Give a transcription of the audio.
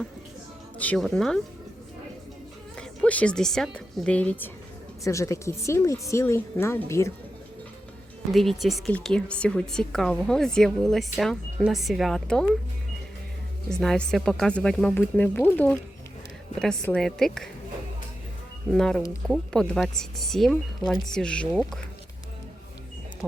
Чорна по 69. Це вже такий цілий-цілий набір. Дивіться, скільки всього цікавого з'явилося на свято. Знаю, все показувати, мабуть, не буду. Браслетик на руку по 27, ланцюжок.